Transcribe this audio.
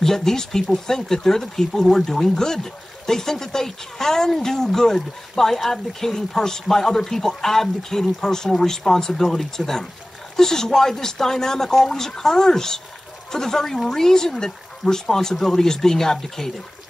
Yet these people think that they're the people who are doing good. They think that they can do good by other people abdicating personal responsibility to them. This is why this dynamic always occurs, for the very reason that responsibility is being abdicated.